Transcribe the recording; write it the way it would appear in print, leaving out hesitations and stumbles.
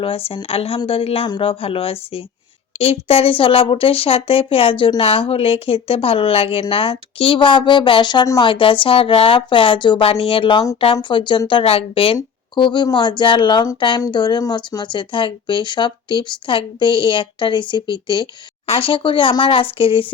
আছেন। আলহামদুলিল্লাহ, আমরাও ভালো আছি। ইফতারি ছোলা বুটের সাথে পেঁয়াজু না হলে খেতে ভালো লাগে না। কিভাবে বেসন ময়দা ছাড়া পেঁয়াজু বানিয়ে লং টাইম পর্যন্ত রাখবেন, খুবই মজা, লং টাইম ধরে মচমচে থাকবে, সব টিপস থাকবে এই একটা রেসিপিতে। আশা করি আমার আজকের রেসিপি।